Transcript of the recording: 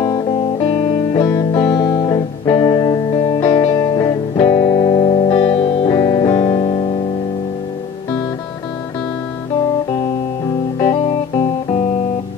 (no speech)